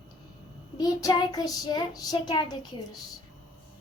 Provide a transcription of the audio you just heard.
Bir çay kaşığı şeker döküyoruz.